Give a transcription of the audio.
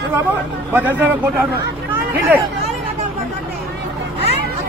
బాబు మా తెలిసిన కోర్టు.